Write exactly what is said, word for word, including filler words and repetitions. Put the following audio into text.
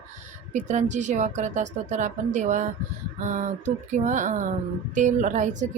पितरांची सेवा करत असतो तर आपण देवा तूप किंवा तेल राईचं.